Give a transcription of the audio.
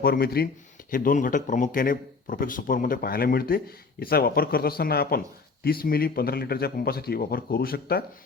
Permethrin हे दोन घटक प्रामुख्याने प्रोपेक्स सुपरमध्ये पाहायला मिळते. याचा वापर करत असताना आपण 30 मिली 15 लिटरच्या पंपासाठी वापर करू शकता.